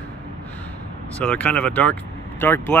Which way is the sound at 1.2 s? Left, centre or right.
Centre.